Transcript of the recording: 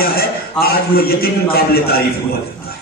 है, आज वो यकीनन काबिल तारीफ हुआ करता है।